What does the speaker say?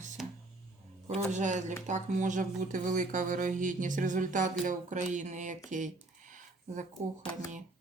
Король жезлів, так, може бути велика вирогідність. Результат для України який? Закохані.